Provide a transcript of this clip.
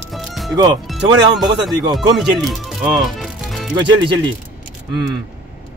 이거 저번에 한번 먹었었는데 이거 거미 젤리. 이거 젤리.